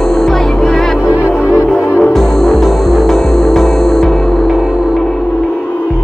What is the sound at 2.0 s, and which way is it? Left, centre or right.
Music, centre.